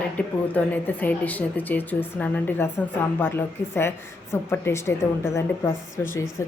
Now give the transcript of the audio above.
పువ్వుతోనైతే side dish అయితే చేసి చూస్తున్నానండి. రసం సాంబార్లోకి సూపర్ టేస్ట్ అయితే ఉంటుందండి. ప్రాసెస్లో చేస్తే.